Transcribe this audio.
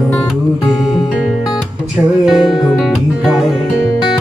รู้ดี เธอเองก็มีใคร